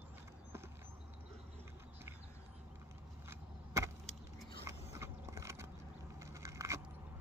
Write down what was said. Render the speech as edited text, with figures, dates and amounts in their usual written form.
(no speech)